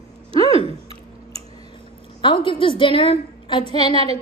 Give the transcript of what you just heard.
I would give this dinner a 10 out of